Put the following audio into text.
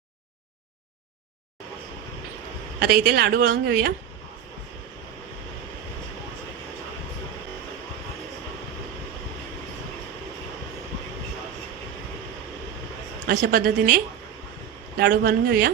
आता इथे लाडू वळवून घेऊया. अशा पद्धतीने लाडू बनवून घेऊया.